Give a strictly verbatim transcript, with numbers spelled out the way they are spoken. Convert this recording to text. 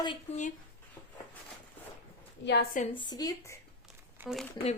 Велетні. Ясен світ. Ой, не.